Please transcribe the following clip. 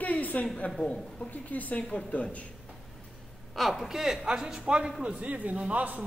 Que isso é bom? Por que que isso é importante? Ah, porque a gente pode, inclusive, no nosso